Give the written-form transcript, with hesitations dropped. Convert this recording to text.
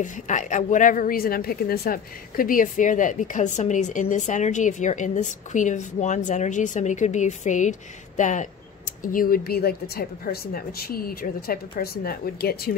Whatever reason I'm picking this up, could be a fear that because somebody's in this energy, if you're in this Queen of Wands energy, somebody could be afraid that you would be like the type of person that would cheat, or the type of person that would get too